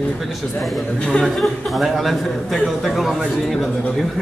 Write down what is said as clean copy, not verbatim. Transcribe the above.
Niekoniecznie sportowych, ale tego mam nadzieję nie będę robił.